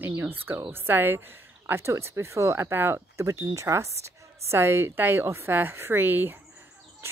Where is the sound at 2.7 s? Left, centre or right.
Right.